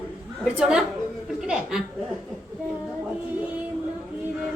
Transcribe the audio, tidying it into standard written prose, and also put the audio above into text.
പിടിച്ചോളാ. പിടിക്കട്ടെ? ആ.